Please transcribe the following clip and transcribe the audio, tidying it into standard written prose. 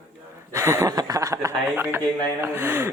จะไถกางเกงในนะมึง